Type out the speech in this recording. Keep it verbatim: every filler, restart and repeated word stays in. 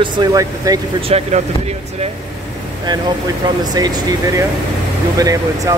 Personally like to thank you for checking out the video today, and hopefully from this H D video, you've been able to tell.